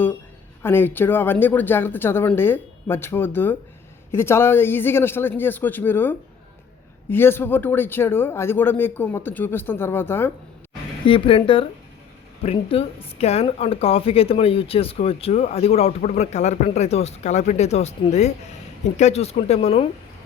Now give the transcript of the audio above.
అనేవి ఇచ్చాడు. అవన్నీ కూడా జాగ్రత్త చదవండి, మర్చిపోవద్దు. ఇది చాలా ఈజీగా ఇన్స్టాలేషన్ చేసుకోవచ్చు మీరు. యూఎస్బి పోర్ట్ కూడా ఇచ్చాడు, అది కూడా మీకు మొత్తం చూపిస్తాను తర్వాత. ఈ printer print, scan and కాపీకి అయితే మనం యూజ్ చేసుకోవచ్చు. అది కూడా అవుట్పుట్ మనకు కలర్ ప్రింట్ అయితే వస్తుంది. ఇంకా చూసుకుంటే మనం.